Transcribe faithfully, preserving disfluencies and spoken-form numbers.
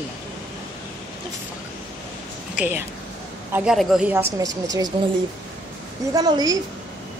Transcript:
What the fuck? Okay, yeah. I gotta go. He has to make signature. He's gonna leave. You gonna leave?